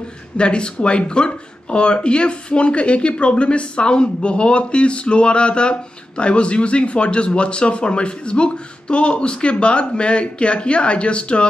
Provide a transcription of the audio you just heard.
That is quite good. और ये phone का एक ही प्रॉब्लम है, साउंड बहुत ही स्लो आ रहा था। तो I was using for just WhatsApp, for my Facebook. तो उसके बाद मैं क्या किया, I just